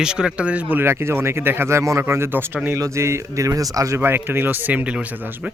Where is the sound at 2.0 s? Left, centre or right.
Right.